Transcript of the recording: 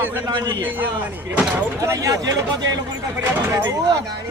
આપણે ત્યાં જઈએ. અને અહીંયા જે લોકો છે એ લોકોની પણ ફરિયાદ નોંધાઈ દઈએ.